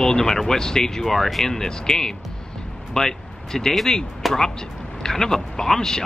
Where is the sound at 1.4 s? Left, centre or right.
Centre.